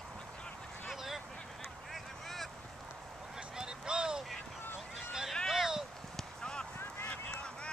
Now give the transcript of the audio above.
Still there. Don't just let him go. Don't just let him go.